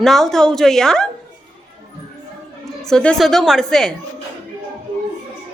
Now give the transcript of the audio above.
9 થવું જોઈએ. હા, શોધો શોધો, મળશે.